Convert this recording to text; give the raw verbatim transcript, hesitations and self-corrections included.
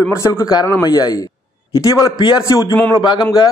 విమర్శలకు కారణమయ్యాయి. ఇటీవల పీఆర్సీ ఉద్యమంలో భాగంగా.